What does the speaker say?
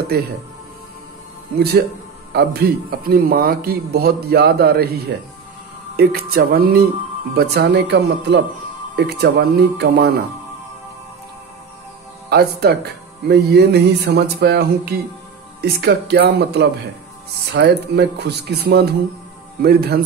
हैं। मुझे अभी अपनी माँ की बहुत याद आ रही है। एक चवन्नी बचाने का मतलब एक चवन्नी कमाना। आज तक मैं ये नहीं समझ पाया हूँ कि इसका क्या मतलब है। शायद मैं खुशकिस्मत हूँ, मेरी धन।